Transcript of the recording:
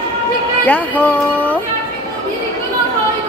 야호!